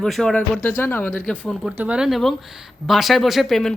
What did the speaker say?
বসে অর্ডার করতে চান, আমাদেরকে ফোন করতে পারেন এবং বাসায় বসে পেমেন্ট।